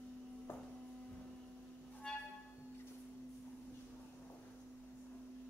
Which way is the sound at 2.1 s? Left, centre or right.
Centre.